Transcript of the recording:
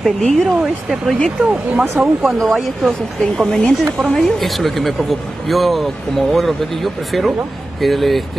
¿Peligro este proyecto? Más aún cuando hay estos inconvenientes de por medio. Eso es lo que me preocupa. Yo, como vuelvo a repetir, yo prefiero que